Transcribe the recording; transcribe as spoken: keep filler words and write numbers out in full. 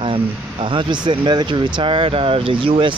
I'm one hundred percent medically retired out of the U S.